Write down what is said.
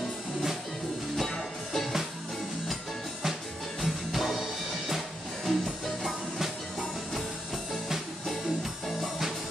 (no speech)